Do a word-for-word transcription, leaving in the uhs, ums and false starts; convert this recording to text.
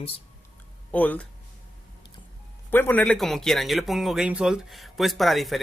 Old. Pueden ponerle como quieran, yo le pongo Games Old pues para diferenciar.